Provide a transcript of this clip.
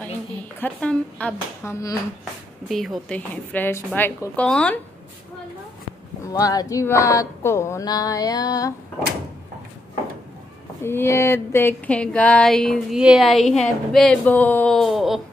ख़त्म। अब हम भी होते हैं फ्रेश। बाहर को कौन, वाह जी वाह, कौन आया? ये देखें गाइस, ये आई है बेबो।